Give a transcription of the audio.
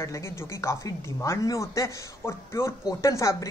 लगे जो कि काफ़ी डिमांड में होते हैं और pure cotton fabric.